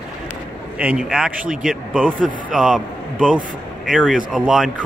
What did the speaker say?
And you actually get both areas aligned.